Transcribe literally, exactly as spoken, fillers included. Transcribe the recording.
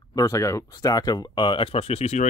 There's like a stack of uh, Xbox three sixties right